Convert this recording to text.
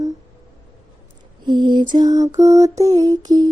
এ জগতে কি।